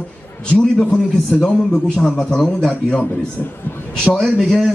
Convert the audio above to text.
جوری بخونیم که صدامون به گوش هموطنامون در ایران برسه. شاعر می‌گه.